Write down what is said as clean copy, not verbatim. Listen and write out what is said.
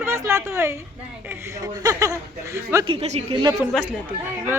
बसला तू बाई. बघ की कशी लपून बसल्या ती.